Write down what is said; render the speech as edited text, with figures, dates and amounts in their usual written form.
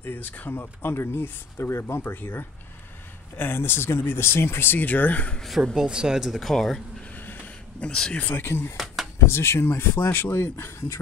Is come up underneath the rear bumper here, and this is going to be the same procedure for both sides of the car. I'm going to see if I can position my flashlight and try.